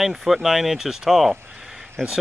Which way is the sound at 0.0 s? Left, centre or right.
Centre.